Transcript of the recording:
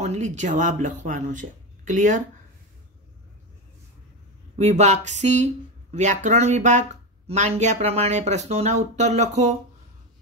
Only જવાબ લખવાનો છે. ક્લિયર? વિભાગ સી, વ્યાકરણ વિભાગ. માંગ્યા પ્રમાણે પ્રશ્નોના ઉત્તર લખો.